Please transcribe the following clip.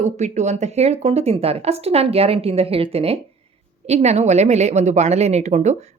ಉಪ್ಪಿಟ್ಟು ಅಂತ ಹೇಳ್ಕೊಂಡು ತಿಂತಾರೆ. ಅಷ್ಟು ನಾನು ಗ್ಯಾರಂಟಿಯಿಂದ ಹೇಳ್ತೇನೆ. ಈಗ ನಾನು ಒಲೆ ಮೇಲೆ ಒಂದು ಬಾಣಲೆಯನ್ನು ಇಟ್ಕೊಂಡು.